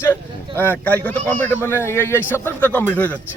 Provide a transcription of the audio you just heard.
হ্যাঁ, কালকে তো কমপ্লিট, মানে এই সপ্তাহের ভিতরে কমপ্লিট হয়ে যাচ্ছে।